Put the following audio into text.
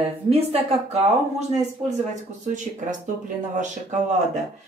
Вместо какао можно использовать кусочек растопленного шоколада.